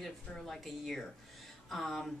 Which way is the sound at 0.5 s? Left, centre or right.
Centre.